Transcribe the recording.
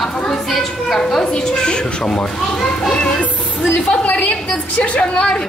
Am făcut 10 cu cartofi, 10 cu Și așa mari. Să le fac mai repede, și așa mari.